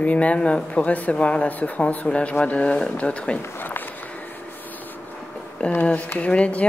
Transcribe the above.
Lui-même pour recevoir la souffrance ou la joie d'autrui. Ce que je voulais dire.